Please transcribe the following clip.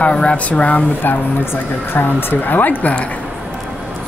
How it wraps around, but that one looks like a crown too. I like that.